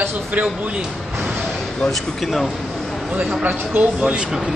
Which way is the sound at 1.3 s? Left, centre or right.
Centre.